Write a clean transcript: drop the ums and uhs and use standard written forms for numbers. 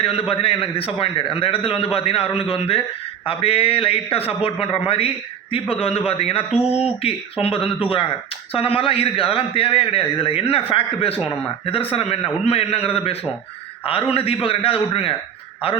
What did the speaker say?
வந்து பார்த்தீங்கன்னா எனக்கு டிசப்பாயிண்டட். அந்த இடத்துல வந்து பார்த்தீங்கன்னா அருணுக்கு வந்து அப்படியே லைட்டாக சப்போர்ட் பண்ணுற மாதிரி தீபக் வந்து பார்த்தீங்கன்னா தூக்கி சொம்பத்தை வந்து தூக்குறாங்க. ஸோ அந்த மாதிரிலாம் இருக்குது. அதெல்லாம் தேவையே கிடையாது. இதில் என்ன ஃபேக்ட் பேசுவோம் நம்ம, நிதர்சனம் என்ன, உண்மை என்னங்கிறத பேசுவோம். அருண் தீபக் ரெண்டாவது விட்டுருங்க. அருண்.